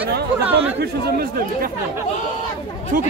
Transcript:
They're bombing Christians and Muslims. Talk.